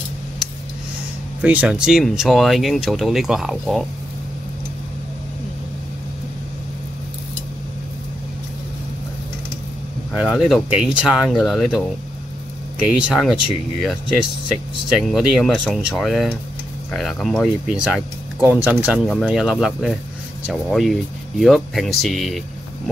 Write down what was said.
非常之唔錯啦，已經做到呢個效果。係啦，呢度幾餐㗎啦，呢度幾餐嘅廚餘啊，即係食剩嗰啲咁嘅餸菜咧，係啦，咁可以變晒乾真真咁樣一粒粒咧，就可以。如果平時